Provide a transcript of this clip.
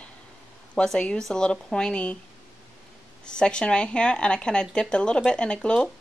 Was I used a little pointy section right here, and I kind of dipped a little bit in the glue.